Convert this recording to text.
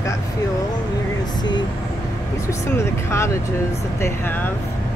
Got fuel, and you're going to see these are some of the cottages that they have.